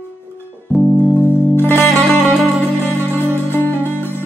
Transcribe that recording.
(no speech)